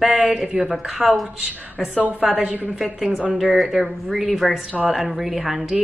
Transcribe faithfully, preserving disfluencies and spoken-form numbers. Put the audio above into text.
Bed, if you have a couch, a sofa that you can fit things under, they're really versatile and really handy.